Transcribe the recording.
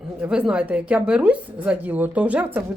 Ви знаєте, як я берусь за діло, то вже це буде.